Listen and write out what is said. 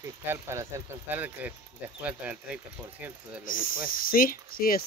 Fiscal para hacer constar de que descuentan el 30% de los impuestos. Sí, sí, es.